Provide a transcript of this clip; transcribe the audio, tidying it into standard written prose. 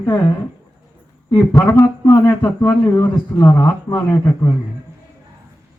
అంటే ఈ పరమాత్మ అనే తత్వాన్ని వివరిస్తున్నారు, ఆత్మ అనేటటువంటి.